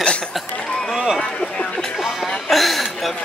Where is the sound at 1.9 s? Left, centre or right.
Centre.